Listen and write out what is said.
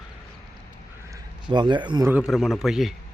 வாங்க முருகப்பெருமானை போய்.